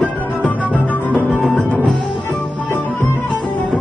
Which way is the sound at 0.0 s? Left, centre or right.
Left.